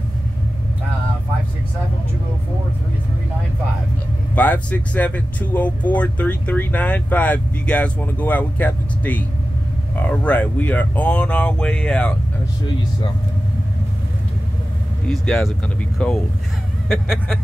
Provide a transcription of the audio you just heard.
567-204-3395. 567-204-3395 if you guys want to go out with Captain Steve. All right, we are on our way out. I'll show you something. These guys are going to be cold.